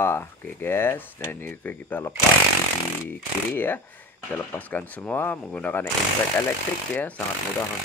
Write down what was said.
Oke guys, dan ini kita lepas sisi kiri ya. Kita lepaskan semua menggunakan impact elektrik ya, sangat mudah.